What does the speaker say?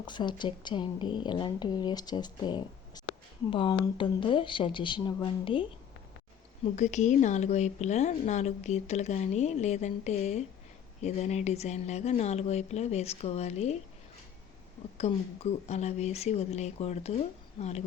ఒకసారి చెక్ చేయండి. ఎలాంటి వీడియోస్ చేస్తే బాగుంటుందో సజెషన్ ఇవ్వండి. ముగ్గుకి నాలుగు వైపులా నాలుగు గీతలు కానీ లేదంటే ఏదైనా డిజైన్ లాగా నాలుగు వైపులా వేసుకోవాలి. ఒక్క ముగ్గు అలా వేసి వదిలేయకూడదు. నాలుగు.